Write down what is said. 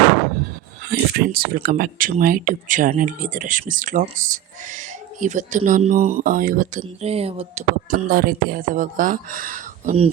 Hi friends, welcome back to my YouTube channel. ಇದು Rashmi's vlogs. ಇವತ್ತು ನಾನು, ಇವತ್ತಂದರೆ ಅವತ್ತು ಪಪ್ಪಂದ ರೀತಿ ಆದವಾಗ ಒಂದು.